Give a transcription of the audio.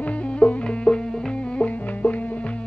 (no speech)